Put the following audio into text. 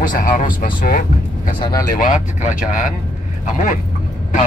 Saya harus masuk ke sana lewat kerajaan Amun.